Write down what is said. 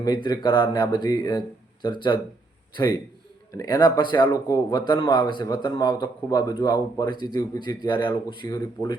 મૈત્રી કરારને આ બધી ચર્ચા થઈ અને એના પછી આ લોકો વતનમાં આવે છે. વતનમાં આવતા ખૂબ આ બધું આવું પરિસ્થિતિ ઊભી થઈ ત્યારે આ લોકો શિહોરી પોલીસ.